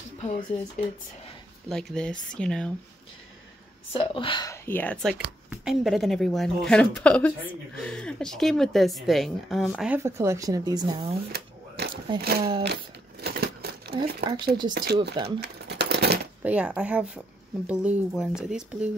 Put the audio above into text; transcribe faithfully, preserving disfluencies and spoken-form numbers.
Poses, it's like this, you know. So yeah, it's like I'm better than everyone kind of pose. And she came with this thing. Um, I have a collection of these now. I have, I have actually just two of them. But yeah, I have blue ones. Are these blue?